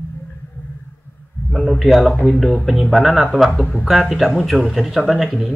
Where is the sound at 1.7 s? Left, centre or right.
Centre.